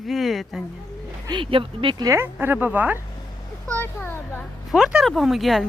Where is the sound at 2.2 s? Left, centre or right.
Right.